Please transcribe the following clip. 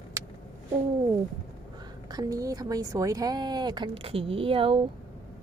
อู้ คันนี้ทำไมสวยแท้ คันเขียว